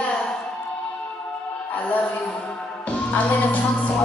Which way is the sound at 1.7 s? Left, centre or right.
Left.